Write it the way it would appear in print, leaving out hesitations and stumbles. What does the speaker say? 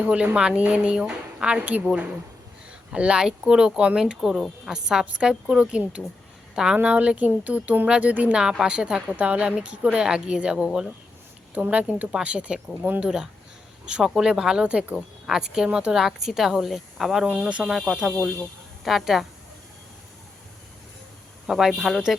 হলে মানিয়ে নিও, আর কি বলবো। আর লাইক করো, কমেন্ট করো, আর সাবস্ক্রাইব করো কিন্তু। তা না হলে কিন্তু তোমরা যদি না পাশে থাকো তাহলে আমি কি করে এগিয়ে যাব বলো? তোমরা কিন্তু পাশে থেকো বন্ধুরা, সকলে ভালো থেকো। আজকের মতো রাখছি তাহলে, আবার অন্য সময় কথা বলবো। টাটা, সবাই ভালো থেকো।